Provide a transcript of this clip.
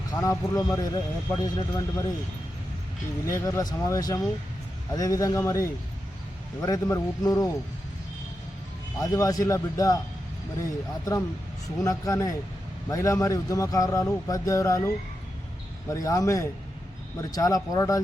ఖానాపూర్లో మరి ఏర్పాటు చేసినటువంటి మరి ఈ విలేకరుల సమావేశము, అదేవిధంగా మరి ఎవరైతే మరి ఉట్నూరు ఆదివాసీల బిడ్డ మరి ఆత్రం సుగుణక్క అనే మహిళా మరి ఉద్యమకారురాలు, ఉపాధ్యాయురాలు, మరి ఆమె మరి చాలా పోరాటాలు.